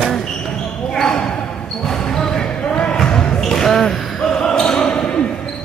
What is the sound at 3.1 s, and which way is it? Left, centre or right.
Basketball bounce, left.